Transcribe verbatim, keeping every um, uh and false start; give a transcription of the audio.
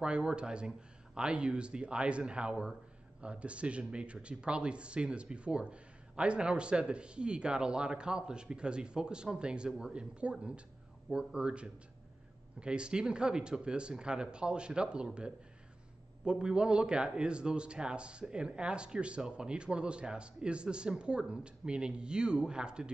Prioritizing, I use the Eisenhower uh, decision matrix. You've probably seen this before. Eisenhower said that he got a lot accomplished because he focused on things that were important or urgent. Okay, Stephen Covey took this and kind of polished it up a little bit. What we want to look at is those tasks and ask yourself on each one of those tasks, is this important? Meaning you have to do